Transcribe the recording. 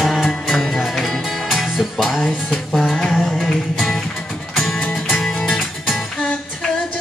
อะไร สบายสบาย หากเธอจะ